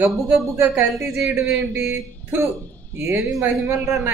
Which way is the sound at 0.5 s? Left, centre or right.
Right.